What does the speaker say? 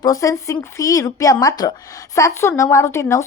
Processing fee રૂપિયા માત્ર 799થી 900.